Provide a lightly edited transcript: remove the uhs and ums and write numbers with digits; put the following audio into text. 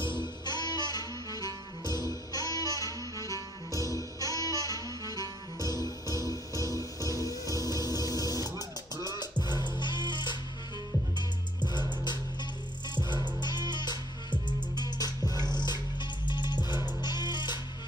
(no speech)